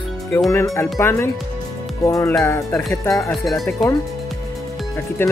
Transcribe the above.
Que unen al panel con la tarjeta hacia la T-CON. Aquí tenemos.